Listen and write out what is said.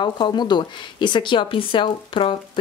Qual mudou. Isso aqui, ó, pincel Pro.